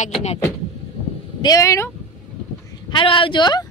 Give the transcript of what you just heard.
દાગીના દેવાણું. હારું, આવજો.